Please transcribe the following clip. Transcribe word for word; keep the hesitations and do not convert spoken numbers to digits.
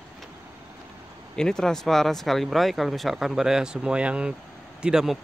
Ini transparan sekali Bray, kalau misalkan baraya semua yang tidak